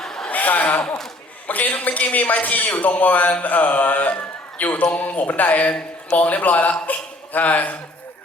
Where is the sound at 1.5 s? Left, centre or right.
Left.